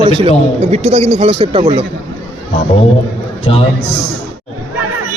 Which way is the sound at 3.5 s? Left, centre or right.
Left.